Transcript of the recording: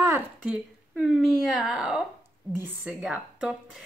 Parti, miau, disse Gatto.